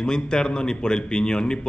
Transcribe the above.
Interno, ni por el piñón, ni por